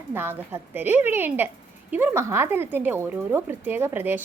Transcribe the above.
നാഗഭക്തരും ഇവിടെയുണ്ട്. ഇവർ മഹാതലത്തിന്റെ ഓരോരോ പ്രത്യേക പ്രദേശ.